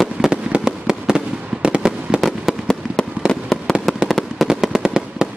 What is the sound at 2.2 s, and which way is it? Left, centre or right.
Fireworks, centre.